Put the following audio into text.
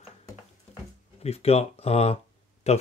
We've got our